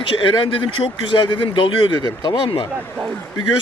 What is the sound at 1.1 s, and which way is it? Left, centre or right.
Speech, left.